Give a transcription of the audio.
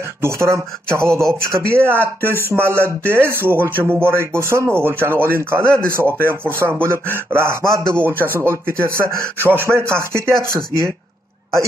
Doktor ham chaqaloqni olib chiqib, "Ye, отец, молодец, o'g'ilcha muborak bo'lsin, o'g'ilchani oling qani" desa, ota ham xursand bo'lib, rahmat deb o'g'ilchasini olib ketyapsa, shoshmang, qayerga ketyapsiz?